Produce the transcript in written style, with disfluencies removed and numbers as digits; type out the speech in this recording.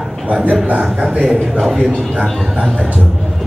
và nhất là các thế hệ giáo viên đang công tác tại trường.